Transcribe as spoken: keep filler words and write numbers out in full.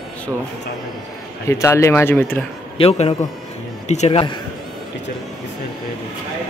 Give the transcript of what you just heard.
सो हे चालले माझे मित्र. येऊ का नको? टीचर का? टीचर.